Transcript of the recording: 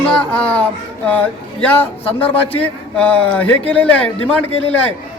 या संदर्भाची हे केलेले आहे, डिमांड केलेले आहे.